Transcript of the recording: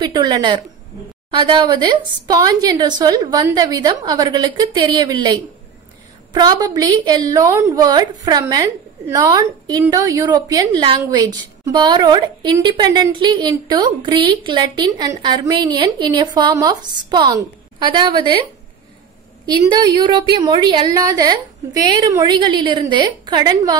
குறிப்பிட்டுள்ளனர். அதாவது ஸ்பாஞ்ச் என்ற சொல் வந்த விதம் அவர்களுக்கு தெரியவில்லை. Probably a loan word from a non-Indo-European language, borrowed independently into Greek, Latin and Armenian in a form of spong. அதாவது இந்தோ யூரோப்பிய மொழி அல்லாத வேறு மொழிகளிலிருந்து கடன்.